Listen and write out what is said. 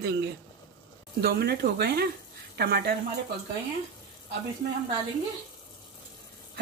देंगे। 2 मिनट हो गए हैं, टमाटर हमारे पक गए हैं। अब इसमें हम डालेंगे।